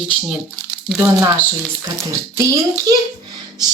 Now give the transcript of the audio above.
До нашої скатертинки.